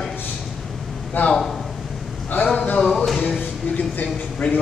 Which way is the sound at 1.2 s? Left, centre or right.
Left.